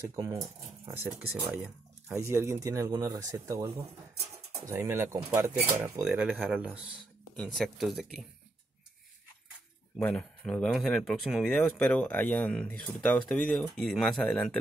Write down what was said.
Sé cómo hacer que se vayan. Ahí si alguien tiene alguna receta o algo, pues ahí me la comparte para poder alejar a los insectos de aquí. Bueno, nos vemos en el próximo video. Espero hayan disfrutado este video y más adelante.